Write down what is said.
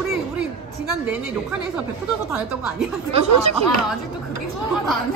우리 지난 내내 료칸에서 배 터져서 다녔던 거 아니야? 아, 솔직히. 아직도 그게 소화가 다 안.